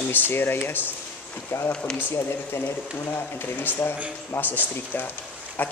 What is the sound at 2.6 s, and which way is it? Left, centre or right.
A man's voice, left.